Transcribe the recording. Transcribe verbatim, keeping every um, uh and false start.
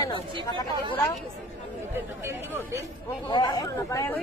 ঘোরাও। তেল দিব, তেল।